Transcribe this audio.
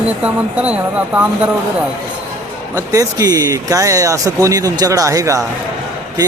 नेता म्हणता नाही येणार, आता आमदार वगैरे आहे. मग तेच की, काय असं कोणी तुमच्याकडे आहे का की?